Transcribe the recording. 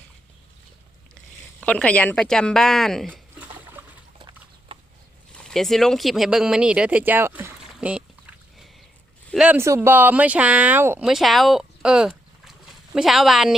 คนขยันประจำบ้าน เดี๋ยวสิลงคลิปให้เบิ่งมานี่เด้อเทเจ้า นี่ เริ่มสูบบ่อเมื่อเช้า เมื่อเช้า เมื่อเช้าวาน